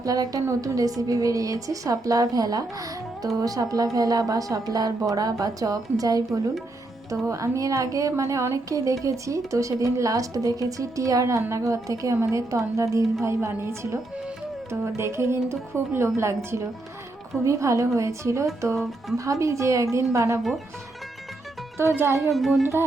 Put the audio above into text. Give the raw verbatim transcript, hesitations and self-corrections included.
শাপলার একটা নতুন রেসিপি বেরিয়েছে, শাপলার ভেলা। তো শাপলা ভেলা বা শাপলার বড়া বা চপ যাই বলুন, তো আমি এর আগে মানে অনেককেই দেখেছি। তো সেদিন লাস্ট দেখেছি টিয়ার রান্নাঘর থেকে আমাদের তন্দ্রা দিদি ভাই বানিয়েছিল। তো দেখে কিন্তু খুব লোভ লাগছিল, খুবই ভালো হয়েছিল। তো ভাবি যে একদিন বানাবো। তো যাই হোক বন্ধুরা।